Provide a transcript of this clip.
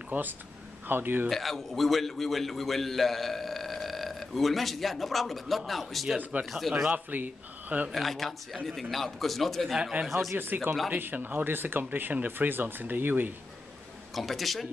Cost? How do you? We will mention, yeah, no problem, but not now. It's still, yes, but roughly. I can't say anything now because not ready. And how do you see competition? How do you see competition in the free zones in the UAE? Competition?